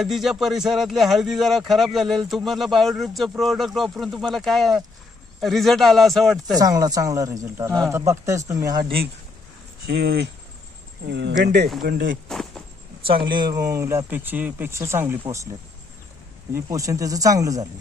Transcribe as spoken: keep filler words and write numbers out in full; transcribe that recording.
हळदीच्या परिसरातले हळदी जरा खराब झालेले, तुम्हाला बायोड्रिपचं प्रोडक्ट वापरून तुम्हाला काय रिझल्ट आला असं वाटतंय? चांगला चांगला रिझल्ट आला. आता बघतायच तुम्ही हा ढीग हे अं, गंडे. गंडे चांगले अं, पेक्षा पेक्षा चांगले पोचले, म्हणजे पोषण त्याचं चांगलं झालं.